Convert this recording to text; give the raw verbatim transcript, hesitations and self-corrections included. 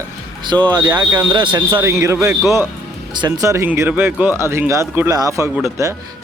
So ಅದು ಯಾಕಂದರೆ sensor ಹಿಂಗಿರಬೇಕು, sensor ಹಿಂಗಿರಬೇಕು. ಅದು ಹಿಂಗಾದ ಕೂಡಲೇ ಆಫ್ ಆಗಿಬಿಡುತ್ತೆ.